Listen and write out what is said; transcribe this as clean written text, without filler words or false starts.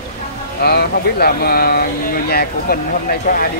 Không biết là người nhà của mình hôm nay có ai đi.